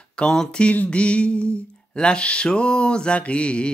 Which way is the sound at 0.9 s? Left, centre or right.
Left.